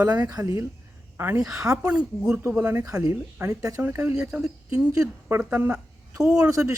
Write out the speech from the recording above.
बलाने खाली येईल आणि हा पण गुरुत्व बलाने खाली येईल आणि त्याच्यामुळे काय होईल, याच्यामध्ये किंचित पडताना थोडंसं.